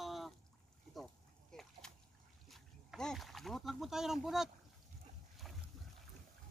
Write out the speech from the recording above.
Ito. Okay. Okay, bunot lang po tayo ng bunot.